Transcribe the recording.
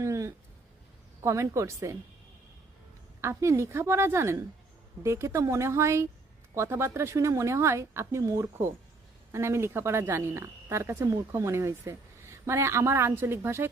Comment করছে, আপনি লেখাপড়া জানেন? দেখে তো মনে হয়, কথাবার্তা শুনে মনে হয় আপনি মূর্খ। মানে আমি লেখাপড়া জানি না, তার কাছে মূর্খ মনে হয়েছে। মানে আমার আঞ্চলিক ভাষায়।